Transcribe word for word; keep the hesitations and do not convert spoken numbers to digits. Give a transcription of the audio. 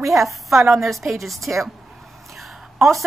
We have fun on those pages too. Also,